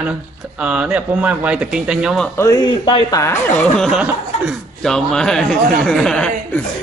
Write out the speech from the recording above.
នោះនេះពុំមកវាយតគីងតែខ្ញុំអើយទៅតាចំហើយ។